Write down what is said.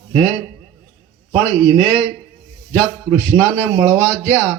હે, પણ એને જ્યાં કૃષ્ણને મળવા જ્યાં.